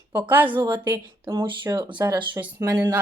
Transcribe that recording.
Показувати, тому що зараз щось в мене.